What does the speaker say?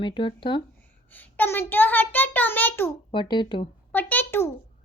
Tomato অর্থ? Tomato অর্থ tomato. Potato. Potato.